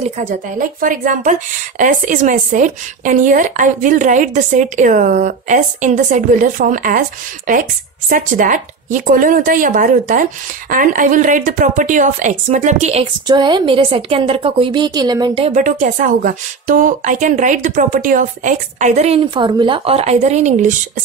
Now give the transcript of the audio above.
लिखा जाता है। Like for example, S is my set and here I will write the set S in the set builder form as x such that, ये colon होता है या बार होता है, and I will write the property of x, मतलब कि x जो है मेरे सेट के अंदर का कोई भी एक एलिमेंट है, बट वो कैसा होगा, तो I can write the property of x either in formula और either in English.